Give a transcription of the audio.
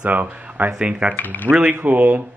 So I think that's really cool.